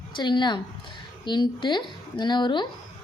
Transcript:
சரிங்களா? இன்ட்டு என்ன வரும்?